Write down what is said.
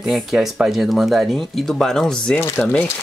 Tem aqui a espadinha do Mandarim e do Barão Zemo também.